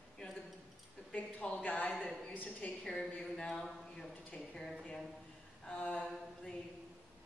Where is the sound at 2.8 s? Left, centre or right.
Centre.